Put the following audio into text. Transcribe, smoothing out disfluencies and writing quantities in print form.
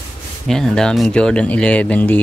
Yan, ang daming Jordan 11 dito.